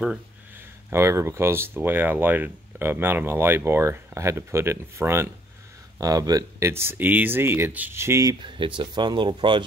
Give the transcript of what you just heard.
However, because the way I mounted my light bar, I had to put it in front. But it's easy, it's cheap, it's a fun little project.